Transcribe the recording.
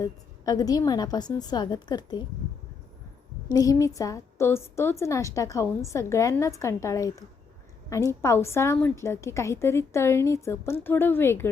अगदी मनापासून स्वागत करते. नेहमीचा तोच तोच नाश्ता खाऊन सगळ्यांनाच कंटाळा येतो आणि पावसाळा म्हटलं की काहीतरी तळणीचं पण थोडं वेगळं.